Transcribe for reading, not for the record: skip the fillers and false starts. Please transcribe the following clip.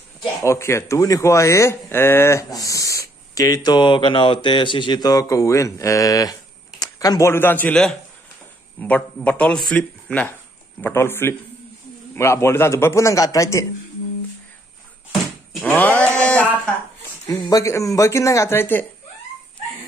Okay, tuni kho hi kei to ka naote, Sisi to ka u in kan bol u dan chu le, bottle flip na, bottle flip. Ga bol u dan chu, bai pu nang ga try te. Bai kin nang ga try te.